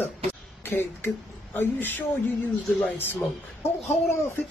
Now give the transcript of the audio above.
Okay, are you sure you used the right smoke? Hold on.